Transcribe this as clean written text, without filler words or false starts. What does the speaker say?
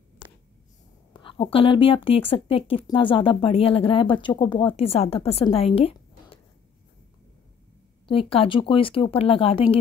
और कलर भी आप देख सकते हैं कितना ज़्यादा बढ़िया लग रहा है, बच्चों को बहुत ही ज़्यादा पसंद आएंगे। तो एक काजू को इसके ऊपर लगा देंगे।